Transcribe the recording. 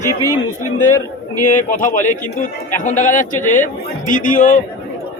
BJP মুসলিমদের নিয়ে কথা বলে, কিন্তু এখন দেখা যাচ্ছে যে দিদিও।